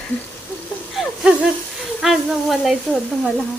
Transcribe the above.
तसंच असं बोलायचं होतं मला.